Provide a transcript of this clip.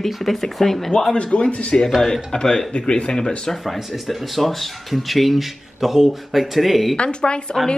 Ready for this excitement. What I was going to say about the great thing about stir fries is that the sauce can change the whole, like today. And rice or